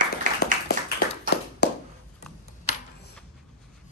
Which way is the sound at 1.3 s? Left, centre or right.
Left.